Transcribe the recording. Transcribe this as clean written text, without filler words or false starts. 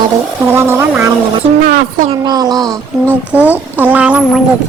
அடி. முதல நிறம் ஆரஞ்சு. சிம்ம ராசி நண்பர்களே, இன்னைக்கு எல்லாரும் முடிஞ்சிச்சு.